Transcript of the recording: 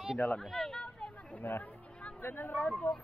Di dalam ya. Nah.